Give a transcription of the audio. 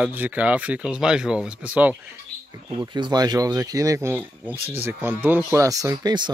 Lado de cá ficam os mais jovens. Pessoal, eu coloquei os mais jovens aqui, né, com, vamos dizer, com a dor no coração e pensando.